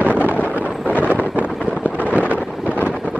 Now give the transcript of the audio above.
(no speech)